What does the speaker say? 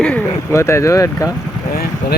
બધા જોવે ને કા?